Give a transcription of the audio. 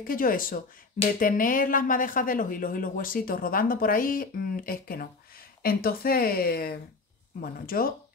Es que yo eso, de tener las madejas de los hilos y los huesitos rodando por ahí, es que no. Entonces, bueno, yo